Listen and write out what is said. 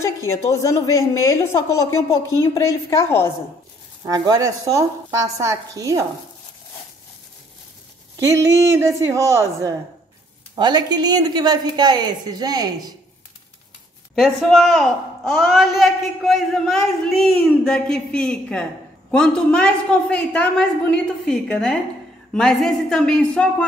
Aqui, eu tô usando vermelho, só coloquei um pouquinho pra ele ficar rosa. Agora é só passar aqui, ó. Que lindo esse rosa! Olha que lindo que vai ficar esse, gente. Pessoal, olha que coisa mais linda que fica. Quanto mais confeitar, mais bonito fica, né? Mas esse também só com